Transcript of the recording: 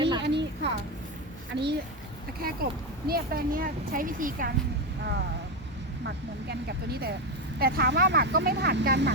อันนี้ค่ะ อันนี้ตะแคร่กบเนี่ยแปลงเนี้ยใช้วิธีการ หมักเหมือนกันกับตัวนี้แต่ถามว่าหมักก็ไม่ผ่านการหมัก